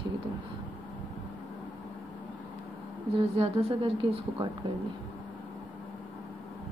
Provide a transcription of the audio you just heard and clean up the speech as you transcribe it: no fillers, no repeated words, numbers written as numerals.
की तरफ ज़रा ज़्यादा सा करके इसको कट कर लें।